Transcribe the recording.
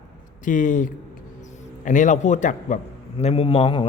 ที่ อันนี้เราพูดจากแบบในมุมมองของ